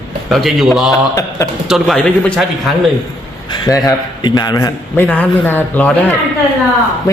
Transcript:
เราจะอยู่รอ จนกว่าจะได้ขึ้นไปแชมป์อีกครั้งหนึ่งนะครับ อีกนานไหมฮะ ไม่นานไม่นานรอได้ ไม่นานเกินรอ